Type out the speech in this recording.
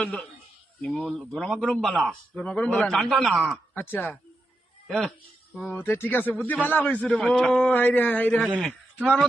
নিমু গরমা গরম বালা। গরমা গরম বালা না? ঠান্ডা না। আচ্ছা। ও, তে ঠিক আছে, বুদ্ধি বালা কইছো রে। ও, হাই রে, হাই রে। বুঝলি? তোমার।